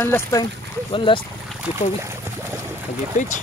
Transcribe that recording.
One last time. One last before we okay, pitch.